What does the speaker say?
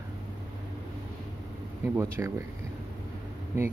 Ini buat cewek. Ini.